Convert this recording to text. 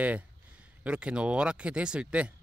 이렇게 노랗게 됐을 때.